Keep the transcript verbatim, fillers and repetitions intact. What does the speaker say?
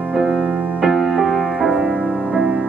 (no speech)